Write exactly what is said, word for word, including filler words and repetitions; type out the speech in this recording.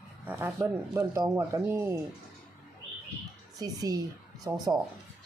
อ่าอาจเบิ้ลเบิ้ลต่องวดก็มี สี่สี่สองสอง